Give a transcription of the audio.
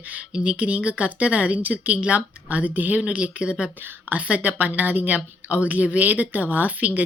இன்னைக்கு நீங்க கர்த்தரை அறிஞ்சிருக்கீங்களா? அது தேவனுடைய கிருபை. அசட்டை பண்ணாதீங்க. அவருடைய வேதத்தை வாசிங்க.